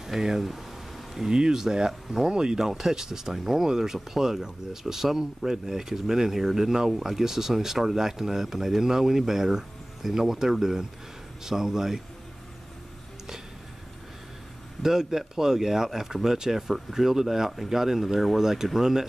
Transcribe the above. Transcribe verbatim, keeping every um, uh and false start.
And you use that. Normally you don't touch this thing. Normally there's a plug over this, but some redneck has been in here, didn't know, I guess this thing started acting up and they didn't know any better. They didn't know what they were doing. So they dug that plug out after much effort, drilled it out, and got into there where they could run that